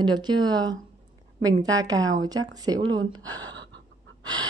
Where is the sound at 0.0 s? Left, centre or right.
Centre.